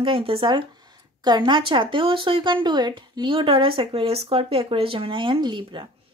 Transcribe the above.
का इंतजार करना चाहते हो, so you can do it. Leo, Taurus, Aquarius, Scorpio, Aquarius, Gemini and Libra.